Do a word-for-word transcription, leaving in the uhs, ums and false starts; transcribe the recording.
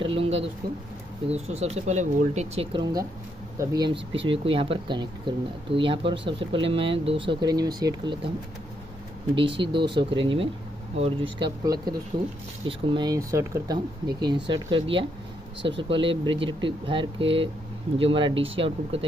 लूँगा दोस्तों। तो दोस्तों सबसे पहले वोल्टेज चेक करूँगा, तभी M C P C B को यहाँ पर कनेक्ट करूँगा। तो यहाँ पर सबसे पहले मैं दो सौ के रेंज में सेट कर लेता हूँ, डी सी दो सौ के रेंज में। और जो इसका प्लग है दोस्तों इसको मैं इंसर्ट करता हूँ। देखिए इंसर्ट कर दिया। सबसे पहले ब्रिज रेक्टिफायर के जो हमारा D C output करता है।